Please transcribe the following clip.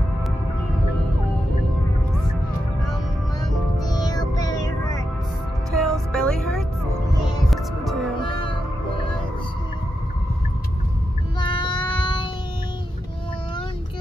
Tail's belly hurts. Tail's belly hurts? Yes. What's Mateo?